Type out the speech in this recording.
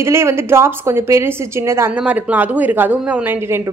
இதுலேயே வந்து ட்ராப்ஸ் கொஞ்சம் பெருசு சின்னது அந்த மாதிரி இருக்கலாம், அதுவும் இருக்குது. அதுவுமே 199.